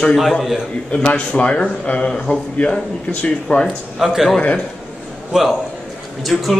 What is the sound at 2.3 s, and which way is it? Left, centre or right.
Speech, left.